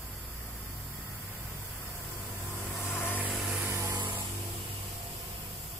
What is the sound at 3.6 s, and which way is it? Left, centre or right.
Vehicle, right.